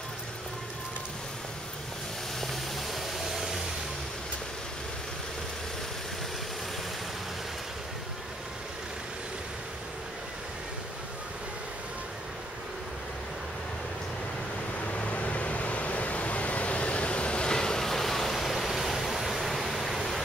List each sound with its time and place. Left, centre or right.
14.9 s vehicle: left
17.5 s train: left
17.8 s a sound: centre